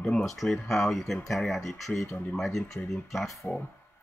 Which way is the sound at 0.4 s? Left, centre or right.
Centre.